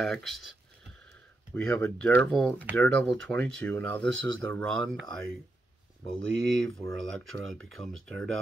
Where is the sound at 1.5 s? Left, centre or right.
Centre.